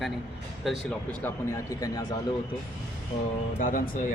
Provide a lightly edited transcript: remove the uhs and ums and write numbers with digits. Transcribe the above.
ठिकाणी तहसील ऑफिसला आपण या ठिकाणी आज आलो होतो. दादांचं.